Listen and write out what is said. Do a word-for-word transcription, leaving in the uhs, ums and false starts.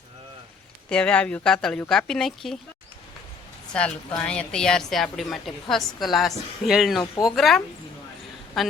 તે હવે આવ્યું કાતળિયું કાપી નાખી. ચાલો, તો અહીંયા તૈયાર છે આપણી માટે ફર્સ્ટ ક્લાસ ભેળનો પ્રોગ્રામ. અને.